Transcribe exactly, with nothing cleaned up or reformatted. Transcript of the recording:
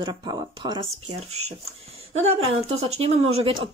Drapała po raz pierwszy. No dobra, no to zaczniemy może więc od